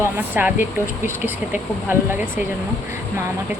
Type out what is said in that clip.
আমার চা দিয়ে টোস্ট বিস্কিট খেতে খুব ভালো লাগে, সেই জন্য মা আমাকে।